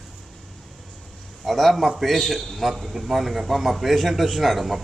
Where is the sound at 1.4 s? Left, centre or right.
Centre.